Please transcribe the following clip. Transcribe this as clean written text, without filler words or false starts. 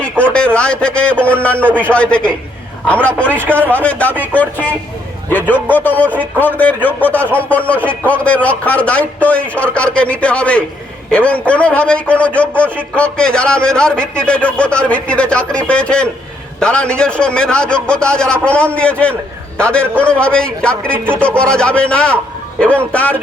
কোর্টের রায় থেকে এবং অন্যান্য বিষয় থেকে আমরা পরিষ্কারভাবে দাবি করছি যে যোগ্যতম শিক্ষকদের, যোগ্যতা সম্পন্ন শিক্ষকদের রক্ষার দায়িত্ব এই সরকারকে নিতে হবে এবং কোনোভাবেই কোনো যোগ্য শিক্ষককে, যারা মেধার ভিত্তিতে, যোগ্যতার ভিত্তিতে চাকরি পেয়েছেন, তারা নিজস্ব মেধা যোগ্যতা যারা প্রমাণ দিয়েছেন, তাদের কোনোভাবেই চাকরিচ্যুত করা যাবে না এবং তার।